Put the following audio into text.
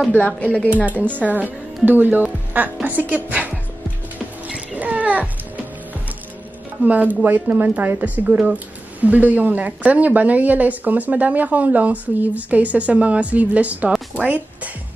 Black, ilagay natin sa dulo. Ah, sikip. Na. Mag-white naman tayo, tapos siguro blue yung neck. Alam niyo ba, na-realize ko, mas madami akong long sleeves kaysa sa mga sleeveless top. White.